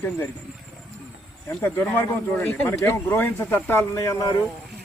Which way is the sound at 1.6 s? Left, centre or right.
Left.